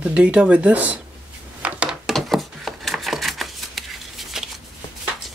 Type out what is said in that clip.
The data with this.